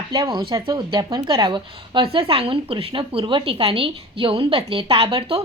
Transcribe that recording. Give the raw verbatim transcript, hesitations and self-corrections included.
आपल्या वंशाचं उद्यापन करावं. असं सांगून कृष्ण पूर्व ठिकाणी येऊन बसले. ताबडतोब.